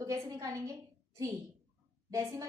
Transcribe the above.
तो कैसे निकालेंगे? 3 डेसिमल।